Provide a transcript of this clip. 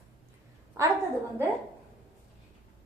அடுத்தது வந்து